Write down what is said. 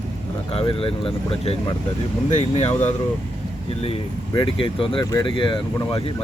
ಕಾವೇರಿ ಲೈನ್ಗಳನ್ನು ಕೂಡ ಚೇಂಜ್ ಮಾಡ್ತಾ ಇದ್ದೀವಿ. ಮುಂದೆ ಇನ್ನೂ ಯಾವುದಾದ್ರೂ ಇಲ್ಲಿ ಬೇಡಿಕೆ ಇತ್ತು ಅಂದರೆ ಬೇಡಿಕೆ ಅನುಗುಣವಾಗಿ.